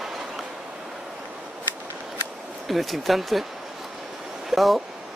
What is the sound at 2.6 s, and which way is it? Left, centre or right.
Speech, centre.